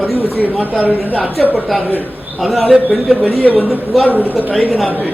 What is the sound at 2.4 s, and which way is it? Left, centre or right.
A man's voice, centre.